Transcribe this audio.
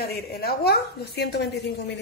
Añadir el agua, los 125